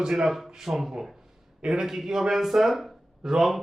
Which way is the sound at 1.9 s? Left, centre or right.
Centre.